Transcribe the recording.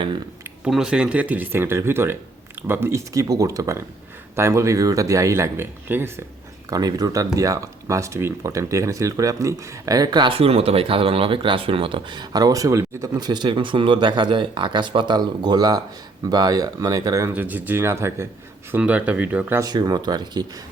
15 second থেকে 30 সেকেন্ডের ভিতরে, বা আপনি স্কিপও করতে পারেন। তাই আমি বলবো এই ভিডিওটা দেওয়াই লাগবে, ঠিক আছে? কারণ এই ভিডিওটা দেওয়া must be important. এখানে সিলেক্ট করে আপনি ক্রাশুর মতো ভাই, খাসা বাংলাভাবে ক্রাশুর মতো। আর অবশ্যই বলি, যদি আপনার ফেসটা এরকম সুন্দর দেখা যায়, আকাশ পাতাল ঘোলা বা মানে এখানে যে ঝিরঝিরি না থাকে, সুন্দর একটা ভিডিও ক্রাশুর মতো আর কি।